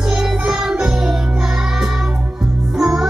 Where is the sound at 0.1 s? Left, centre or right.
Centre.